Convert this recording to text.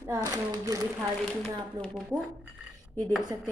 आप लोग ये दिखा देती हूँ मैं आप लोगों को, ये देख सकते हैं।